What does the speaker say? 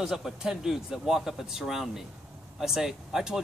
Up with 10 dudes that walk up and surround me. I say, I told